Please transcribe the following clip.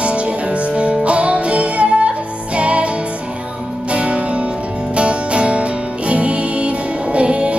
Just on the other side of town. Even when